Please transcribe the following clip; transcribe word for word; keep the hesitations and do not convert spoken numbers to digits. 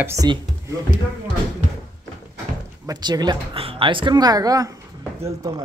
Pepsi बच्चे के लिए। आइसक्रीम खाएगा? दिल तो।